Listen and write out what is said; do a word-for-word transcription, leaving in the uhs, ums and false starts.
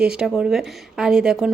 চেষ্টা করবে। আর এই দেখো।